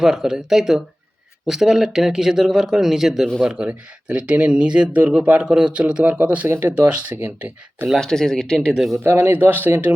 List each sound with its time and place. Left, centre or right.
0.0 s speech: centre
3.4 s speech: centre
6.5 s speech: right
7.9 s speech: centre
9.0 s speech: right